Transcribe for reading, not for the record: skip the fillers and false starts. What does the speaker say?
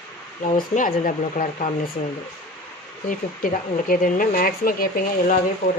ப்ளவுஸுமே Ajanta blue colour combination வந்துடும். 350 தான். உங்களுக்கு எதுவுமே மேக்ஸிமம் கேட்பீங்க, எல்லாமே போடுற.